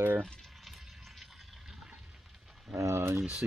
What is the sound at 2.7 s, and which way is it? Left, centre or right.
Boiling, right.